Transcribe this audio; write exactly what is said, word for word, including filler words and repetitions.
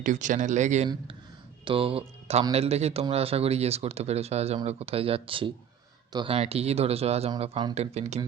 YouTube channel again. তো thumbnail দেখেই তোমরা আশা করি গেস করতে পেরেছো আজ আমরা কোথায় যাচ্ছি। তো হ্যাঁ, ঠিকই ধরেছো, আজ আমরা ফাউন্টেন পেন কিনতে।